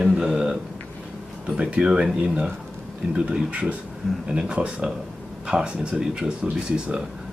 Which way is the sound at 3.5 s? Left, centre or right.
Right.